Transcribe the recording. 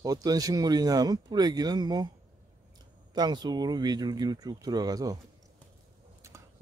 어떤 식물이냐 하면 뿌레기는 뭐 땅속으로 위줄기로 쭉 들어가서.